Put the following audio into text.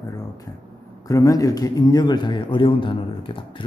이렇게. 그러면 이렇게 입력을 다 해요. 어려운 단어를 이렇게 딱 들어.